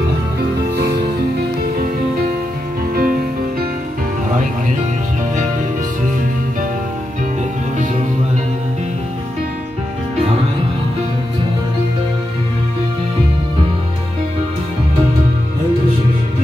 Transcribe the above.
But I can't make you see it was alright. I had her time. And she.